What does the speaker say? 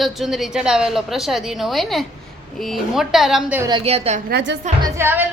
ચુંદડી ચડાવેલો પ્રસાદીનો હોય ને, એ મોટા રામદેવરા ગયા હતા, રાજસ્થાનમાં જે આવેલું.